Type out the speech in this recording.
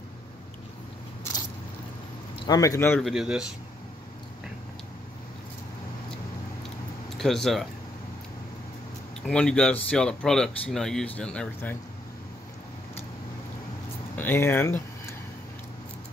I'll make another video of this because I want you guys to see all the products, you know, I used and everything. And